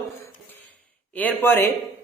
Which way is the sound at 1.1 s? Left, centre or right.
Left.